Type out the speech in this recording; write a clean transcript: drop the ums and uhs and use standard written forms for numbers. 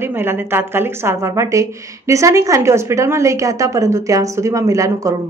મહિલાને તાત્કાલિક સારવાર માટે ડીસાની ખાનગી હોસ્પિટલમાં લઈ ગયા હતા, પરંતુ ત્યાં સુધીમાં મહિલાનું કરુણ